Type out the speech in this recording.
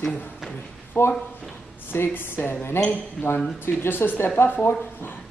2, 3, 4, 6, 7, 8, 1, 2. Just a step up, 4.